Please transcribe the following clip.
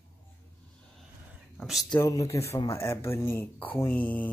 I'm still looking for my Ebony Queen.